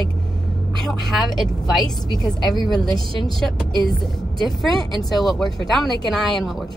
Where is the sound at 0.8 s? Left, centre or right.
Centre.